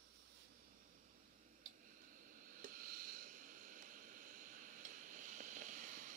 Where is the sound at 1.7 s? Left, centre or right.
Right.